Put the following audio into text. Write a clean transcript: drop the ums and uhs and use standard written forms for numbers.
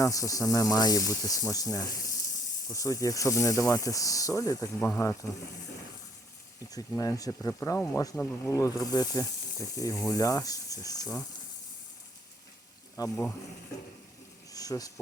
М'ясо саме має бути смачне. По суті, якщо б не давати солі так багато і чуть менше приправ, можна б було зробити такий гуляш чи що. Або щось.